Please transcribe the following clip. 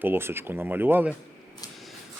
Полосочку намалювали.